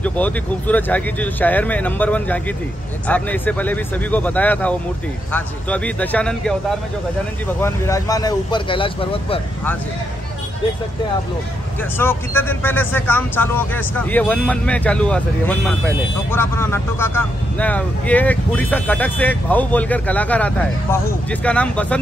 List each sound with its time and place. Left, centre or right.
0.0 s speech: centre
7.6 s speech: centre
12.0 s speech: centre